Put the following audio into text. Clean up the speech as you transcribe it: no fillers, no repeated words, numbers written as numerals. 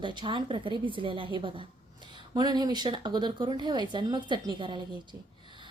छान प्रकारे भिजलेलं आहे बघा. म्हणून हे मिश्रण अगोदर करून ठेवायचं आणि मग चटणी करायला घ्यायची.